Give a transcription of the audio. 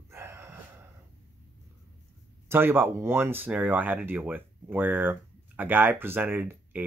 Tell you about one scenario I had to deal with where a guy presented a